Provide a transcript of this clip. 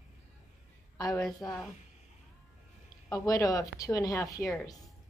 I was a widow of 2.5 years.